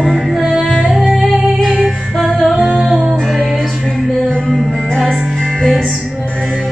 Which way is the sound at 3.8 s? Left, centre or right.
Centre.